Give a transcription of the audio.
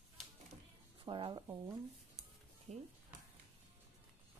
For our own. Okay.